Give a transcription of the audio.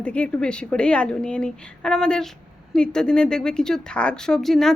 থেকে একটু বেশি করেই আলু নিয়ে নিই। আর আমাদের নিত্যদিনের দেখবে কিছু থাক সবজি না।